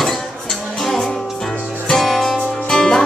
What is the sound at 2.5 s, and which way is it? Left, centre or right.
Music, centre.